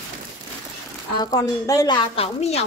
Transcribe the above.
Còn đây là táo mèo.